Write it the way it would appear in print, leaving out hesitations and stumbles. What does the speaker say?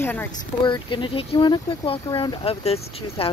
Henricks Ford, going to take you on a quick walk around of this